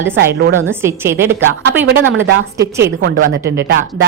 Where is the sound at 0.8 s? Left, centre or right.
Centre.